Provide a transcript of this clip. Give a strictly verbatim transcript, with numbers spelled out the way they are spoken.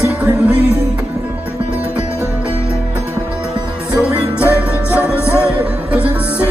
Secretly. So we take each other's hand, 'cause it's